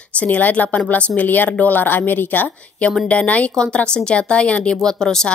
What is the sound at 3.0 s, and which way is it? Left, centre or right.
Speech, left.